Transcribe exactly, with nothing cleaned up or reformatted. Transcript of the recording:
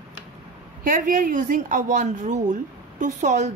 Here we are using a one rule to solve.